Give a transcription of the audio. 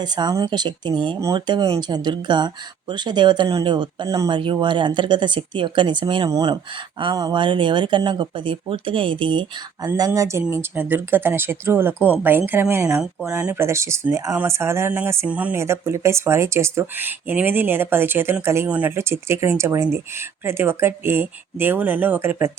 సామూహిక శక్తిని మూర్తీభవించిన దుర్గా పురుష దేవతల నుండి ఉత్పన్నం మరియు వారి అంతర్గత శక్తి యొక్క నిజమైన మూలం. ఆమె వారిలో ఎవరికన్నా గొప్పది. పూర్తిగా ఎదిగి అందంగా జన్మించిన దుర్గ తన శత్రువులకు భయంకరమైన కోణాన్ని ప్రదర్శిస్తుంది. ఆమె సాధారణంగా సింహం లేదా పులిపై స్వారీ చేస్తూ 8 లేదా 10 చేతులను కలిగి ఉన్నట్లు చిత్రీకరించబడింది, ప్రతి ఒక్కటి దేవుళ్ళలో ఒకరి.